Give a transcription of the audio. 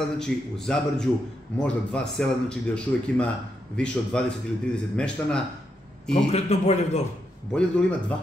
Znači, u Zabrđu, možda dva sela, znači, gde još uvek ima više od 20 ili 30 meštana. I Konkretno Boljev Dol. Boljev Dol ima dva.